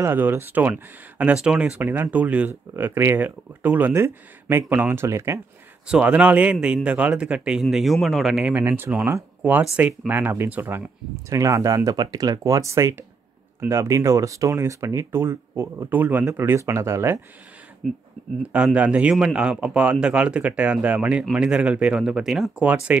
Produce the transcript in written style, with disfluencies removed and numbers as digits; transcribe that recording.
அது ஒரு ஸ்டோன். அந்த ஸ்டோன் யூஸ் பண்ணி தான் டூல் வந்து மேக் பண்ணுவாங்கன்னு சொல்லியிருக்கேன். ஸோ அதனாலேயே இந்த காலத்துக்கட்ட இந்த ஹியூமனோட நேம் என்னன்னு சொல்லுவாங்கன்னா குவார்ட்சைட் மேன் அப்படின்னு சொல்கிறாங்க. சரிங்களா? அந்த பர்டிகுலர் குவார்ட்சைட் அந்த அப்படின்ற ஒரு ஸ்டோன் யூஸ் பண்ணி டூல் வந்து ப்ரொடியூஸ் பண்ணதால் அந்த ஹியூமன் அப்போ அந்த காலத்துக்கட்ட அந்த மனிதர்கள் பேர் வந்து பார்த்திங்கன்னா குவார்ட்சைட்.